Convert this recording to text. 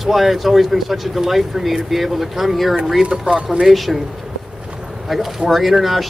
Why it's always been such a delight for me to be able to come here and read the proclamation for International.